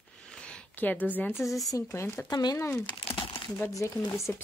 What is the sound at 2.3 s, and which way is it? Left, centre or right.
Speech, left.